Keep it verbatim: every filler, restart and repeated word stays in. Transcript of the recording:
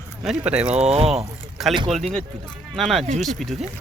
નથી પતાવ્યો. ખાલી cold drink જ પીધું. ના ના, જ્યુસ પીધું કે.